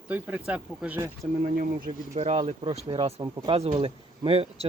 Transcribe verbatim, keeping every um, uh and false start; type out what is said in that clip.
Той прицеп покажи, це ми на ньому вже відбирали, прошлий раз вам показували. Ми.